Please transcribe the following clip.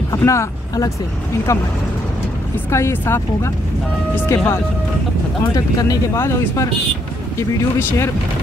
अपना अलग से इनकम है। इसका ये साफ होगा इसके बाद, कांटेक्ट करने के बाद, और इस पर ये वीडियो भी शेयर।